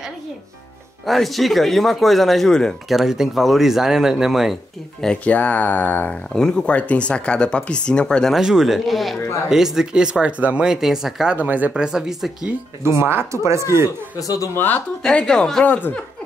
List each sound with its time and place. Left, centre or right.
1.0 s speech: centre
3.0 s speech: centre
5.0 s speech: centre
6.3 s speech: centre
8.4 s speech: centre
11.3 s speech: right
11.8 s speech: centre
12.8 s speech: right
14.2 s speech: left
14.5 s speech: left
15.0 s speech: centre
15.6 s speech: left